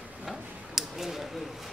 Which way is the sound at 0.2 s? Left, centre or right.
Centre.